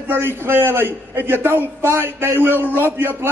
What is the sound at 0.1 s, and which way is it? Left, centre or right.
A man's voice, right.